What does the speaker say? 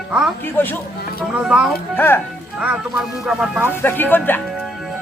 হ্যাঁ? কি কইছু? তোমরা যাও। হ্যাঁ। হ্যাঁ, তোমার মুখ আমার পাও। তা কি করতা?